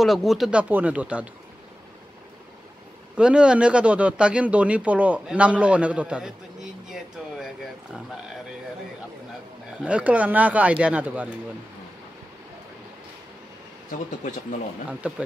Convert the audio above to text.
La gutu dapo ne dotadu. Kene ne ka do Tagin Donyi Polo namlo ne ka dotadu. Ekla na ka idea na to ba ni. Saku tepe chak nalo na. An tepe.